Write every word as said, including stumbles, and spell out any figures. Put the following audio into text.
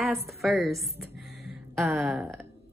Last first uh,